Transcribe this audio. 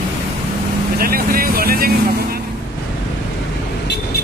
Biasanya ngene nggone sing.